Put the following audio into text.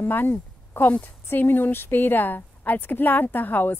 Mann kommt 10 Minuten später als geplant nach Hause.